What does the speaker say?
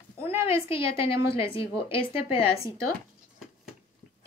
Una vez que ya tenemos, les digo, este pedacito,